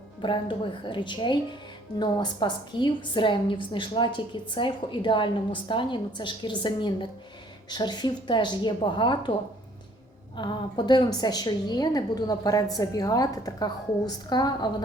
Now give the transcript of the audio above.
Брендових речей, но з пасків, з ремнів знайшла тільки цей в ідеальному стані, ну це шкірзамінник. Шарфів теж є багато. Подивимося, що є, не буду наперед забігати. Така хустка, а вона.